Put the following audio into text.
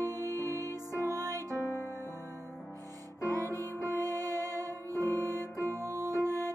Beside you. Anywhere you go, let